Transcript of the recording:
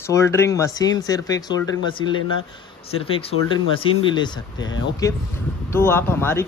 Soldering machine, सिर्फ एक soldering machine लेना, सिर्फ एक सोल्डरिंग मशीन भी ले सकते हैं। ओके, तो आप हमारी